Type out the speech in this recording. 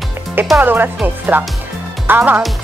E poi vado con la sinistra, avanti.